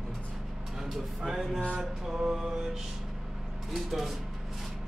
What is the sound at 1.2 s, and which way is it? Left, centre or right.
Mantra, centre.